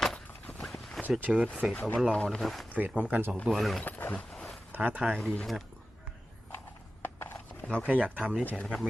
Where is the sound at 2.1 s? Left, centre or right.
Centre.